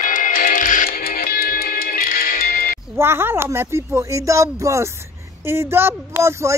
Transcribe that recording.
Wahala, my people, e don burst. E don burst for.